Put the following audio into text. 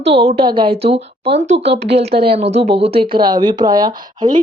Out ಆಗಾಯ್ತು, Pantu cup ಗೆಲ್ತಾರೆ ಅನ್ನೋದು ಬಹುತೇಕರ ಅಭಿಪ್ರಾಯ. ಹಳ್ಳಿ.